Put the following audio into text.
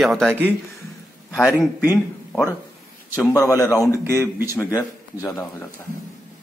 क्या होता है कि फायरिंग पिन और चैम्बर वाले राउंड के बीच में गैप ज्यादा हो जाता है।